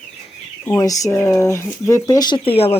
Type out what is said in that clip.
Ось, ви пишете, я вас.